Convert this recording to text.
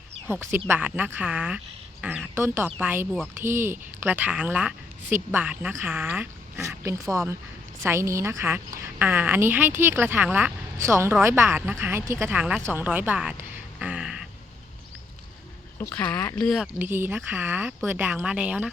60 บาทนะคะ ต้นต่อไปบวกที่กระถางละ 10 บาทนะคะ เป็นฟอร์มไซส์นี้นะคะ อันนี้ให้ที่กระถางละ 200 บาทนะคะ ให้ที่กระถางละ 200 บาท ลูกค้าเลือกดีๆนะคะ เปิดด่างมาแล้วนะคะ